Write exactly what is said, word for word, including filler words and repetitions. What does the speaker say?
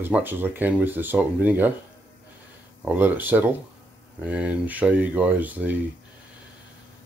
As much as I can with the salt and vinegar. I'll let it settle and show you guys the